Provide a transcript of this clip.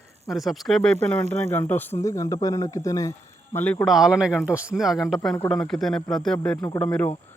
మరి సబ్స్క్రైబ్ అయిపోయిన వెంటనే గంట వస్తుంది. గంట పైన నొక్కితేనే మళ్ళీ కూడా ఆల్ అనే గంట వస్తుంది. ఆ గంట పైన కూడా నొక్కితేనే ప్రతి అప్డేట్ను కూడా మీరు